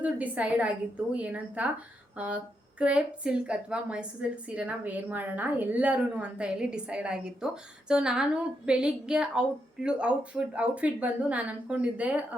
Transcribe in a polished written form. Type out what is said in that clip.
Decide ಆಗಿತ್ತು ಏನಂತ, crepe silk ಅಥವಾ ಮೈಸೂರು ಸಿಲ್ಕ್ ಸೀರೆನ ವೇರ್ ಮಾಡೋಣ ಎಲ್ಲರೂ ಅಂತ ಹೇಳಿ ಡಿಸೈಡ್ ಆಗಿತ್ತು. ಸೊ ನಾನು ಬೆಳಿಗ್ಗೆ ಔಟ್ಫಿಟ್ ಬಂದು ನಾನು ಅಂದ್ಕೊಂಡಿದ್ದೆ.